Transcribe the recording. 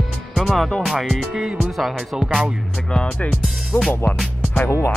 咁啊，都係基本上係塑膠原色啦，即係 Robot 魂係好玩。